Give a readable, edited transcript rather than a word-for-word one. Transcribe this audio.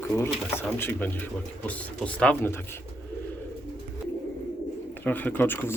Kurde, samczyk będzie chyba taki postawny taki. Trochę koczków.